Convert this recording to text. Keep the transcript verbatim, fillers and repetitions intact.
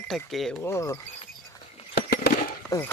टके वो।